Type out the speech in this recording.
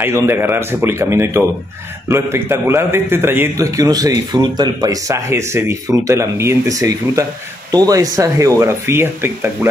Hay donde agarrarse por el camino y todo. Lo espectacular de este trayecto es que uno se disfruta el paisaje, se disfruta el ambiente, se disfruta toda esa geografía espectacular.